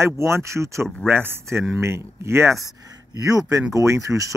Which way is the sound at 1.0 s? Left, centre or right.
Right.